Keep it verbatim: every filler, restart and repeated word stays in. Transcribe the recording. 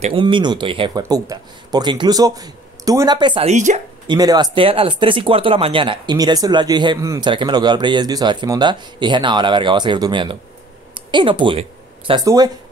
Un minuto, dije, fue puta. Porque incluso tuve una pesadilla y me levanté a las tres y cuarto de la mañana y miré el celular. Yo dije, mmm, ¿será que me lo quedo al Play S a ver qué monda? Y dije, no, la verga, voy a seguir durmiendo. Y no pude. O sea, estuve